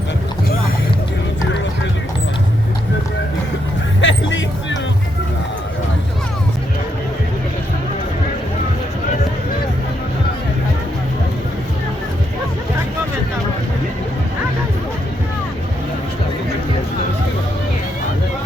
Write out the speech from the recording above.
Bellissimo!